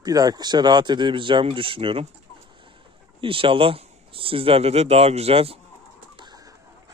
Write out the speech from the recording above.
Bir dahaki kışa rahat edebileceğimi düşünüyorum. İnşallah sizlerle de daha güzel.